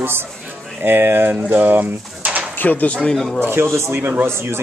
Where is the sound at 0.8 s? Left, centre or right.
Right.